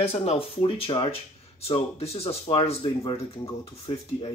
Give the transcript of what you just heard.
Guys are now fully charged. So this is as far as the inverter can go, to 58